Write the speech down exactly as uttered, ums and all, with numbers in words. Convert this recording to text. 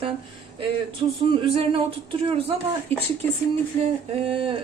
E, tuzun üzerine oturtturuyoruz ama içi kesinlikle e,